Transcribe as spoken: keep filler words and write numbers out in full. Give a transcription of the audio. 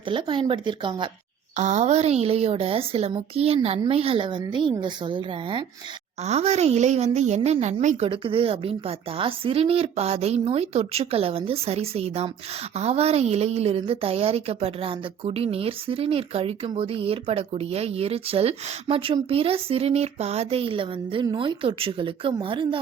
பயன்படுத்தியிருக்காங்க. ஆவாரம் இலையோட சில முக்கிய நன்மைகளை வந்து இங்கே சொல்கிறேன். ஆவாரம் இலை வந்து என்ன நன்மை கொடுக்குது அப்படின்னு பார்த்தா, சிறுநீர் பாதை நோய் தொற்றுக்களை வந்து சரி செய்தாம். ஆவாரம் இலையிலிருந்து தயாரிக்கப்படுற அந்த குடிநீர் சிறுநீர் கழிக்கும்போது ஏற்படக்கூடிய எரிச்சல் மற்றும் பிற சிறுநீர் பாதையில் வந்து நோய் தொற்றுகளுக்கு மருந்தா.